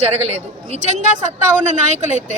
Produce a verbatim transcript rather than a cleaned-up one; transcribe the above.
జరగలేదు. నిజంగా సత్తా ఉన్న నాయకులైతే.